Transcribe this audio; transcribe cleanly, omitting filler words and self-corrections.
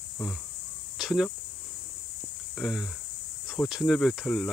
천엽? 예, 소천엽의 털.